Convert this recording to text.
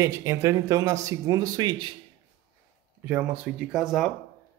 Gente, entrando então na segunda suíte. Já é uma suíte de casal.